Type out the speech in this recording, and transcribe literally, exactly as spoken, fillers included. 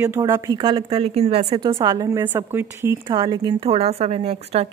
ये थोड़ा फीका लगता है, लेकिन वैसे तो सालन में सब कुछ ठीक था, लेकिन थोड़ा सा मैंने एक्स्ट्रा।